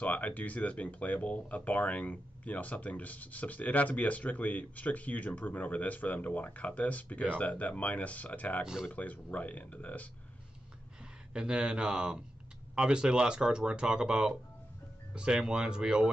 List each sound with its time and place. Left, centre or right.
0.0 s speech: left
8.6 s speech: centre
8.9 s speech: left
11.3 s speech: centre